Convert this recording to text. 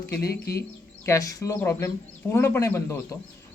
केली की cash flow problem पूर्णपणे बंद होतो.